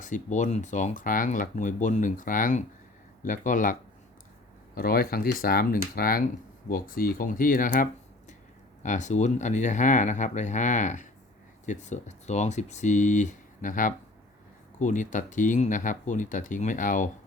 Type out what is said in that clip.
10 บน 2 ครั้ง หลักหน่วยบน 1 ครั้ง แล้วก็หลักร้อยครั้งที่ 3 1 ครั้ง บวก 4 คงที่นะครับ0อันนี้ได้ 5 นะครับ ได้ 5 7 2 14 นะครับ คู่นี้ตัดทิ้งนะครับ คู่นี้ตัดทิ้งไม่เอา